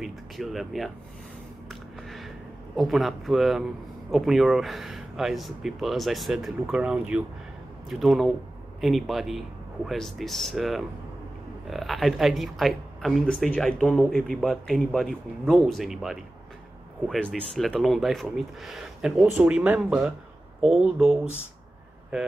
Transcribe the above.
Kill them, yeah. Open up, open your eyes, people. As I said, look around you. You don't know anybody who has this. I'm in the stage, I don't know anybody who knows anybody who has this, let alone die from it. And also remember all those.